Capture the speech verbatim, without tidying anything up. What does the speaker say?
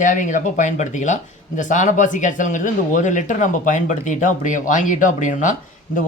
தேவைங்கிறப்ப பயன்படுத்திக்கலாம். இந்த சாணப்பாசி கரைசல்ங்கிறது இந்த ஒரு லிட்டர் நம்ம பயன்படுத்திட்டோம் அப்படி வாங்கிட்டோம் அப்படின்னா இந்த.